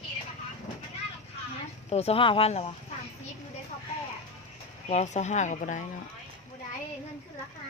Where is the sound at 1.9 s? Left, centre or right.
Left.